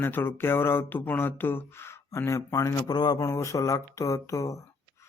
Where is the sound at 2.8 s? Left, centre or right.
Left.